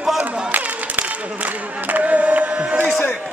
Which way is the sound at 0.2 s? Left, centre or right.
Right.